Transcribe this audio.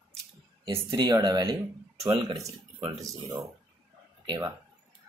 S த்ரீயோட value 12 கிடச்சிருக்கு, equal to 0. ஓகேவா?